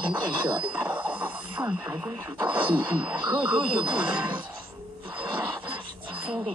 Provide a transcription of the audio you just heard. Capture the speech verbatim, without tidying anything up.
建设，创财经体育科学。经。